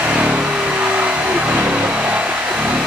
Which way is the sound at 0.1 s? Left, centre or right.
Right.